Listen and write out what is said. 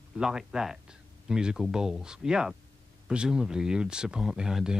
Like that. Musical balls. Yeah. Presumably you'd support the idea.